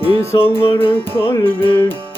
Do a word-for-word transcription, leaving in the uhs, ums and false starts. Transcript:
İnsanların kalbi.